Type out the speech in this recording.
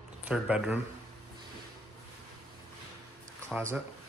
Third bedroom. Closet.